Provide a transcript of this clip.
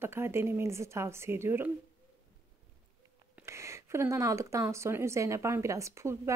Mutlaka denemenizi tavsiye ediyorum. Fırından aldıktan sonra üzerine ben biraz pul biber